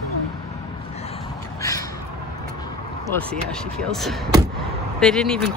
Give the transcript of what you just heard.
We'll see how she feels. They didn't even